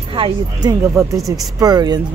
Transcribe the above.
How you think about this experience?